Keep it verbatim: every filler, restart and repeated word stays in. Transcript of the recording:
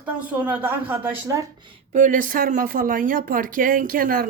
Ondan sonra da arkadaşlar böyle sarma falan yaparken kenarına